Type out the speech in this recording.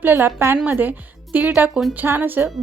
आपल्याला पॅनमध्ये तीळ टाकून छान असं.